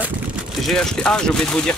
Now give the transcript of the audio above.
J'ai acheté... Ah, j'ai oublié de vous dire.